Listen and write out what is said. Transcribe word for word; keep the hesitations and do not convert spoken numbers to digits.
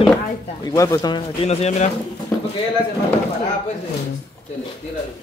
Ahí está. Igual pues también aquí no sé, mira. Porque él hace más parada, pues se, se le tira el...